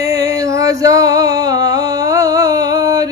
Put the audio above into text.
हजार।